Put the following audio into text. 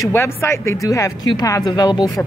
Website. They do have coupons available for